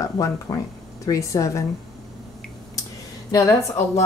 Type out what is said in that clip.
1.37. Now that's a lot.